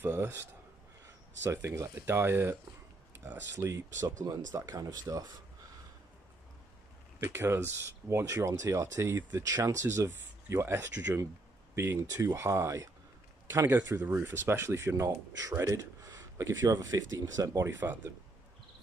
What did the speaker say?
First. So things like the diet, sleep, supplements, that kind of stuff. Because once you're on TRT, the chances of your estrogen being too high kind of go through the roof, especially if you're not shredded. Like if you're over 15% body fat, the